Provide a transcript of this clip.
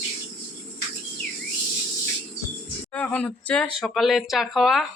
এখন হচ্ছে সকালে চা খাওয়া।